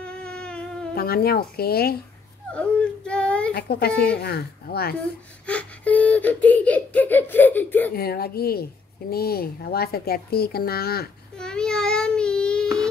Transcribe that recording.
Tangannya oke. Aku kasih, awas. Lagi. Sini, awas hati-hati kena. Mami, Mami.